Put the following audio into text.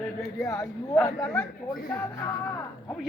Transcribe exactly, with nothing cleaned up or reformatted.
ஐயோ, அதெல்லாம் சொல்லாதடா. அவன்.